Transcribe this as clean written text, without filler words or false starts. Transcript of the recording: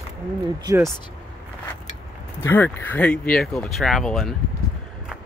I mean, they're a great vehicle to travel in.